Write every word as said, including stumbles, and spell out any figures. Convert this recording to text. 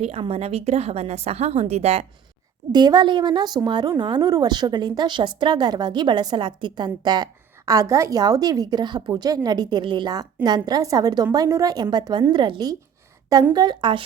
ಅಮ್ಮನ ವಿಗ್ರಹವನ್ನು ಸಹ ಹೊಂದಿದೆ. ದೇವಾಲಯವನ್ನು ಸುಮಾರು ನಾನೂರು ವರ್ಷಗಳಿಂದ ಶಸ್ತ್ರಾಗಾರವಾಗಿ ಬಳಸಲಾಗ್ತಿತ್ತಂತೆ. ಆಗ ಯಾವುದೇ ವಿಗ್ರಹ ಪೂಜೆ ನಡೀತಿರಲಿಲ್ಲ. ನಂತರ ಸಾವಿರದ ಒಂಬೈನೂರ ಎಂಬತ್ತೊಂದರಲ್ಲಿ ತಂಗಳ್ ಆಶ್.